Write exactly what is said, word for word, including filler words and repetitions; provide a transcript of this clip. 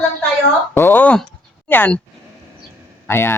Lang tayo? Oo. Yan. Ayan.